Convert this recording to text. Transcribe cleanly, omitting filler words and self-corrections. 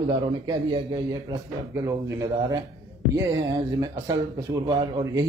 इदारों ने कह दिया कि ये प्रेस क्लब के लोग जिम्मेदार हैं, ये हैं असल कसूरवार और यही।